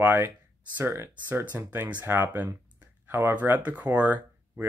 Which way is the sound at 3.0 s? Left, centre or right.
Right.